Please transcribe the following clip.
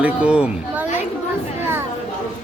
আলাইকুম। ওয়ালাইকুম আসসালাম।